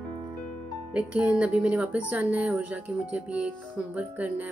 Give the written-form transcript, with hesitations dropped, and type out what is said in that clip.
लेकिन अभी मैंने वापस जाना है और जाके मुझे अभी एक होमवर्क करना है।